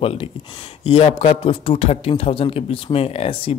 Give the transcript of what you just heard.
Quality की। ये आपका 12 to 13,000 के बीच में ऐसी।